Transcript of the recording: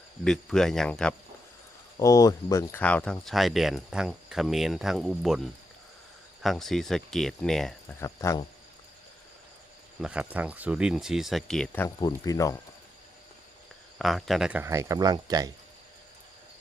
ดึกเพื่อหยังครับ โอ้ย เบิ่งข่าวทั้งชายแดน ทั้งเขมร ทั้งอุบล ทั้งศรีสะเกษแน่นะครับ ทั้งนะครับ ทั้งสุรินทร์ ศรีสะเกษ ทั้งพุ้นพี่น้อง จั่งใดก็ให้กำลังใจ